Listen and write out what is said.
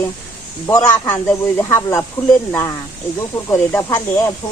বড়া খান দেবো, এই যে হাবলা ফুলের না, এই যে উপর করে এটা ফালে।